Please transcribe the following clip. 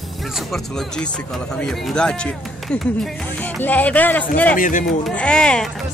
Il supporto logistico alla famiglia Budacci. Lei, però la signora famiglia De Moon.